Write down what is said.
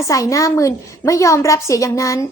ส่หน้ามึนไม่ยอมรับเสียอย่างนั้น